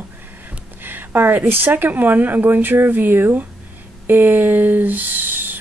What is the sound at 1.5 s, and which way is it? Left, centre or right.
Speech, right.